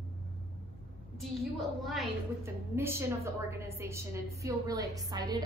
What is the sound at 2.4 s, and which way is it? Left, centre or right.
A woman's voice, centre.